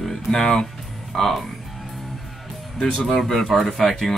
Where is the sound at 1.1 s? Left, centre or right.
Centre.